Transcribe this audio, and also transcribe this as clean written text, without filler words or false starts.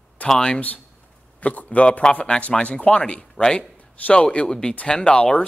times the profit maximizing quantity, right? So it would be $10.